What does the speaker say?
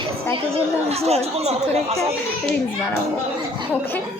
তাকে বললাম যে তোর একটা রিলস বানাবো। ওকে।